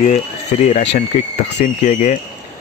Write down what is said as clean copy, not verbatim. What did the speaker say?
ये free ration kit तकसीम किए गए।